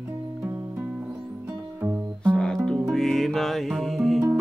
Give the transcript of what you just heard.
Sa tuwin ay.